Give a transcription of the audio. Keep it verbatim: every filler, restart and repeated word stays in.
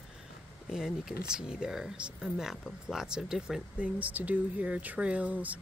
And you can see there's a map of lots of different things to do here, trails.